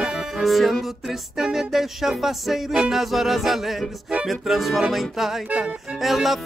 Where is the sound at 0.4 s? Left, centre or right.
Centre.